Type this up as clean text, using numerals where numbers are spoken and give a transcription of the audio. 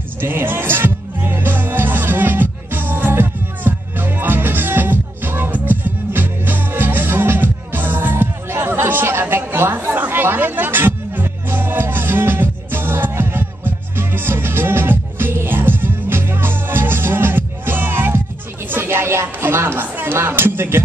Damn. Coucher avec moi, moi. Yeah. Yeah, yeah, mama, mama. To the